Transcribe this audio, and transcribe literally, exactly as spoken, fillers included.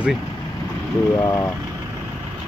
Gì? Thì uh,